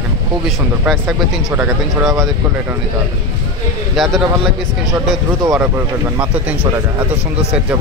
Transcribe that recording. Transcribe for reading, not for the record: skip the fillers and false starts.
খুবই সুন্দর, প্রাইস থাকবে 300 টাকা। 300 টাকা বাজেট করলে এটাও নিতে পারবেন। যাদের ভালো লাগবে স্ক্রিনশট দিয়ে দ্রুত অর্ডার করে ফেলবেন, মাত্র 300 টাকা। এত সুন্দর সেট।